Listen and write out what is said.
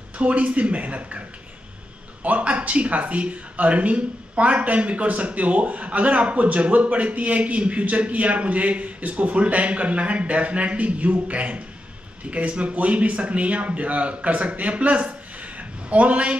थोड़ी सी मेहनत करके और अच्छी खासी earning part time में कर सकते हो। अगर आपको जरूरत पड़ती है कि इन फ्यूचर की यार मुझे इसको फुल टाइम करना है, definitely you can, ठीक है, इसमें कोई भी शक नहीं है, आप कर सकते हैं। Plus online.